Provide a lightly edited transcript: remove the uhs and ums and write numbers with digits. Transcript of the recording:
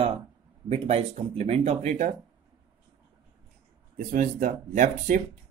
Bitwise complement operator. This one is the left shift.